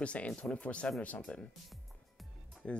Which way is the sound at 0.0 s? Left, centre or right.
Centre.